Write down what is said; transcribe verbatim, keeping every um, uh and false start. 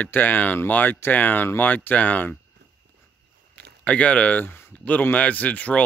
Town, my town, my town. I got a little message for all.